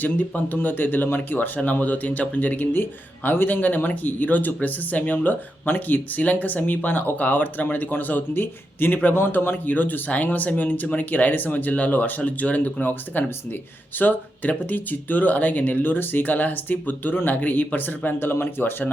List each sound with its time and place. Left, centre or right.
0.0 s speech: left